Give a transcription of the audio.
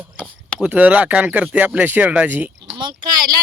कुत्र राखण करते आपल्या शेरडाची. मग काय.